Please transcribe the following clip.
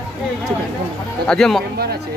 ঠিক আছে, ধন্যবাদ। আজকে।